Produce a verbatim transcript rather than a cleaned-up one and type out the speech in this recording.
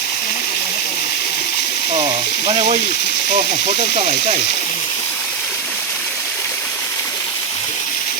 ও, মানে ওই ও হোটেল চালায়, তাই?